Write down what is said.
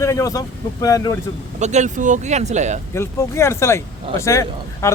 കഴിഞ്ഞ ദിവസം 30,000 രൂപ അടിച്ചു. അപ്പൊ ഗൾഫ് പോക്ക് ക്യാൻസൽ ആയാ? ഗൾഫ് പോക്ക് ക്യാൻസലായി. പക്ഷേ.